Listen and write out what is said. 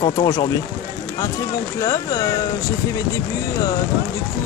Canton aujourd'hui? Un très bon club, j'ai fait mes débuts, donc du coup.